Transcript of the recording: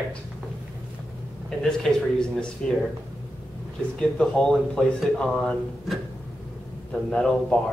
In this case, we're using the sphere. Just get the hole and place it on the metal bar.